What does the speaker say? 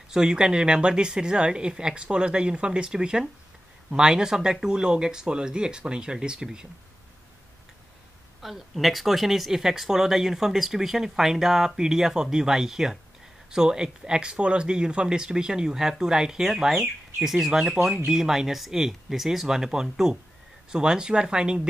So you can remember this result. If x follows the uniform distribution, minus of the 2 log x follows the exponential distribution. Next question is, if x follows the uniform distribution, find the PDF of the y here. So if x follows the uniform distribution, you have to write here y. This is 1 upon b minus a. This is 1 upon 2. So once you are finding